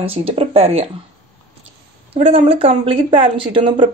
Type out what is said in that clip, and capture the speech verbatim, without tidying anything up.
Sheet prepare ചെയ്യാം. ഇവിടെ നമ്മൾ complete balance sheet ഒന്നും.